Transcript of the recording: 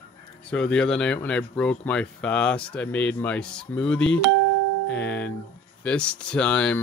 So the other night when I broke my fast, I made my smoothie, and this time